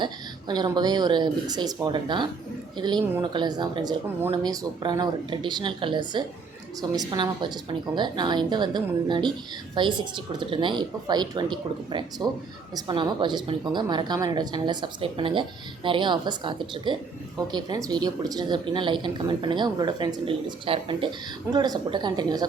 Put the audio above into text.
கொஞ்சம் ரொம்பவே ஒரு big size border தான். இதுலேயும் மூணு கலர்ஸ் தான் ஃப்ரெண்ட்ஸ் இருக்கும். மூணுமே சூப்பரான ஒரு traditional colours. So miss பண்ணாமல் பர்ச்சேஸ் பண்ணிக்கோங்க. நான் இதை வந்து முன்னாடி 560 கொடுத்துட்டு இருந்தேன். இப்போ 520 கொடுக்க போகிறேன். ஸோ மிஸ் பண்ணாமல் பர்ச்சேஸ் பண்ணிக்கோங்க. மறக்காமல் என்னோடய சேனலை சப்ஸ்கிரைப் பண்ணுங்கள். நிறைய ஆஃபர்ஸ் காத்துட்ருக்கு. Okay friends, video பிடிச்சிருந்தது அப்படின்னா like and comment பண்ணுங்கள். உங்களோட friends and relatives share பண்ணிட்டு உங்களோட சப்போர்ட்டை கண்டினியூஸாக.